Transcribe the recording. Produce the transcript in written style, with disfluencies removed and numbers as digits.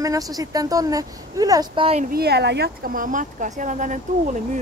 Menossa sitten tonne ylöspäin vielä jatkamaan matkaa. Siellä on tämmönen.